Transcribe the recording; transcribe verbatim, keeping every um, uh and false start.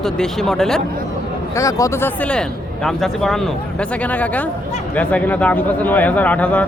তো দেশি মডেলের। কাকা কত চাচ্ছিলেন? দাম চাচ্ছি বাহান্ন। বেচা কেনা কাকা? বেচা কিনা দাম কাছে নয় হাজার, আট হাজার।